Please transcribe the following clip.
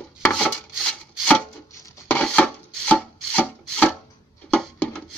(no speech)